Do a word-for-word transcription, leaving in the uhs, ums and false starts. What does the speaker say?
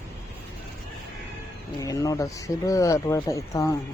என்னோட சிறு அறுவடை தான்.